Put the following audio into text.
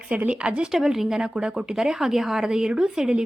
Side ಅಲ್ಲಿ adjustable ring ಅನ್ನ ಕೂಡ ಕೊಟ್ಟಿದ್ದಾರೆ. ಹಾಗೆ ಹಾರದ ಎರಡೂ ಸೈಡ್ ಅಲ್ಲಿ.